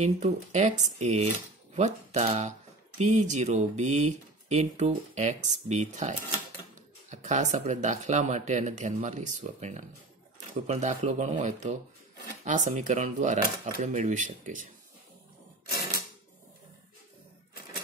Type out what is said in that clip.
Into x એ વત્તા P0 B into x B થાય. આ ખાસ આપણે દાખલા માટે એને ધ્યાનમાં લઈશું. આ પરિણામ કોઈ પણ દાખલો ગણવો હોય તો આ સમીકરણ દ્વારા આપણે મેળવી શકીએ છીએ.